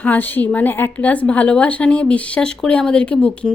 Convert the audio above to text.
হাসি, মানে একরাশ ভালোবাসা নিয়ে বিশ্বাস করে আমাদেরকে বুকিং।